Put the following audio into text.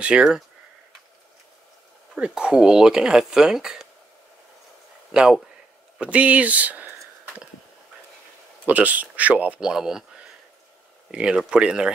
Here. Pretty cool looking, I think. Now, with these, we'll just show off one of them. You can either put it in their